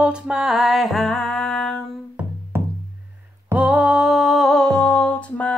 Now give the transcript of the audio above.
My hand, hold my.